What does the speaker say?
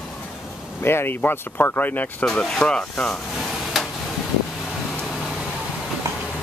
Man, he wants to park right next to the truck, huh?